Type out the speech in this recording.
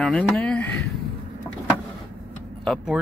Down in there, upward.